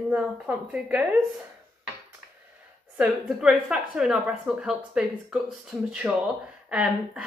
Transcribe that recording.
In our plant food goes. So the growth factor in our breast milk helps babies' guts to mature.